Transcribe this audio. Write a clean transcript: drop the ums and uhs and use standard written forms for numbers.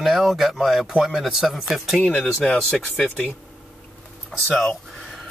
Now, got my appointment at 7:15. It is now 6:50. So,